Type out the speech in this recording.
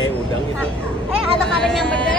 Udang itu. Ada kaleng yang bergerak.